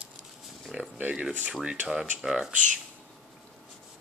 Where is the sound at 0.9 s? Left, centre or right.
Right.